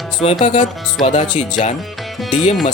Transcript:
स्वयंपाकात स्वादाची जान DM.